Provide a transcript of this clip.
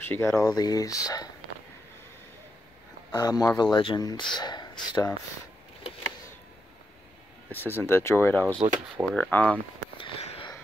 You got all these Marvel Legends stuff. This isn't the droid I was looking for.